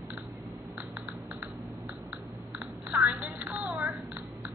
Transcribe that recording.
Find and score.